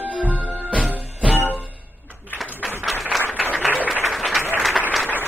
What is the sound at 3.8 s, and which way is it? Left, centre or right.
Applause, right.